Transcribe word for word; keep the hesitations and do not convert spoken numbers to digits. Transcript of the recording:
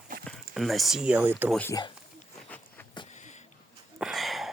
Насіяли трохи.